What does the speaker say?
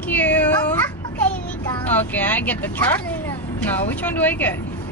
Thank you. Oh, okay, we go. Okay, I get the truck. No, which one do I get?